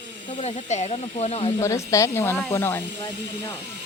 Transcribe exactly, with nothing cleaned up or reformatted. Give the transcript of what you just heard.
ก็บ่ได้สแตกแล้วนะพัวหน่อย บ่ได้สแต็กยังว่านะปัวหน่อย สวัสดีพี่น้อง